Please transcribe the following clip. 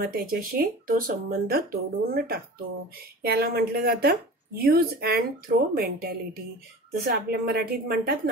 त्याच्याशी तो संबंध तोडून टाकतो. याला म्हटलं जातं use and throw mentality. जसं आपल्या मराठीत म्हणतात ना.